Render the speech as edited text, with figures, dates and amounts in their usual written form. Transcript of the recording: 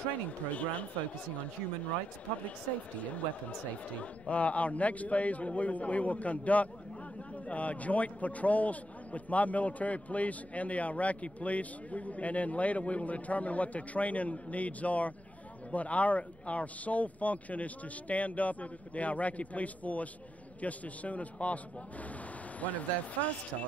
Training program focusing on human rights, public safety and weapon safety. Our next phase, we will conduct joint patrols with my military police and the Iraqi police, and then later we will determine what the training needs are. But our sole function is to stand up the Iraqi police force just as soon as possible. One of their first tasks.